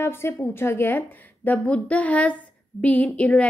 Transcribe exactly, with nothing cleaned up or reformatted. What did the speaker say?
आपसे पूछा गया है, the Buddha has been.